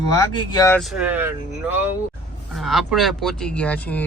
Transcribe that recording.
વાગી ગયા છે 9 અને આપણે પહોંચી ગયા છીએ.